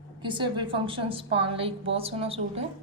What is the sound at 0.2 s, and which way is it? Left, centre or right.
A woman's voice, centre.